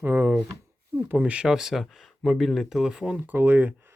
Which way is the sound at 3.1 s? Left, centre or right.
Right.